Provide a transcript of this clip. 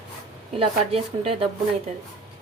ఇలా కట్ చేసుకుంటే దబ్బునవుతుంది.